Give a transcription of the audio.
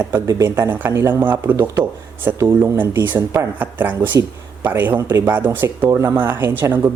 At pagbebenta ng kanilang mga produkto sa tulong ng Dizon Farm at Trango Seed, parehong pribadong sektor ng mga ahensya ng gobyerno.